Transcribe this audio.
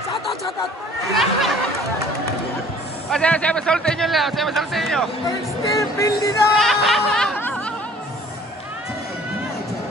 Shout out, shout out! Kasi masulti nyo lang, kasi masulti nyo. First team, Pildi na!